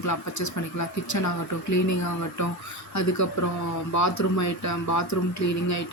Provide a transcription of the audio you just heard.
Purchase பண்ணிக்கலாம். Kitchen ஆகட்டும், cleaning ஆகட்டும், அதுக்கப்புறம் bathroom item, bathroom cleaning item.